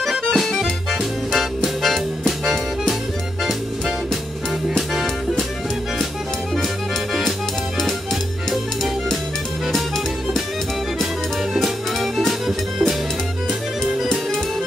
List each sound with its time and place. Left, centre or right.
0.0 s accordion: centre
1.8 s music: centre
4.6 s music: centre
8.5 s music: centre
11.6 s music: centre